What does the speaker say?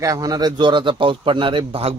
काय होणार आहे? जोराचा पाऊस पडणार आहे. भाग.